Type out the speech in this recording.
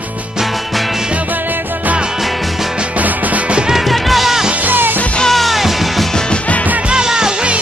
Still believe the lie. And another say goodbye. And another we.